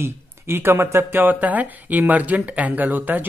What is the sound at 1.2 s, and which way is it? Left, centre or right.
Speech, right.